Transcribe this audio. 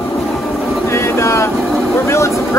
And we're milling some